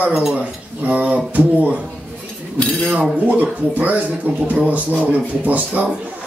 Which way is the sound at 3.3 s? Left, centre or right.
Right.